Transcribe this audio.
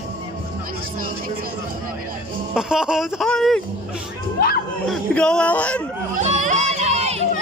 Oh, dying! Go, Ellen!